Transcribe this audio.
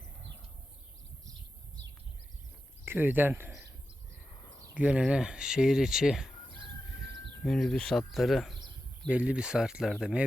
Köyden Gönen'e şehir içi minibüs hatları belli bir saatlerde mevcut.